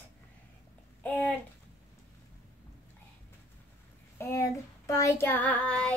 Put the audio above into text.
And bye guys.